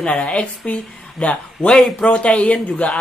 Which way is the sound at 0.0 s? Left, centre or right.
Left.